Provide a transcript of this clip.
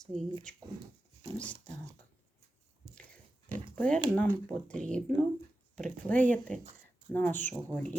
Косичку. Ось так. Тепер нам потрібно приклеїти нашого.